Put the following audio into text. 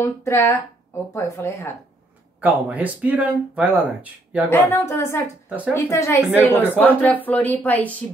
Contra... Opa, eu falei errado. Calma, respira, vai lá, Nath. E agora? É, não, tá certo. Tá certo? Itajaí Sailors contra Floripa e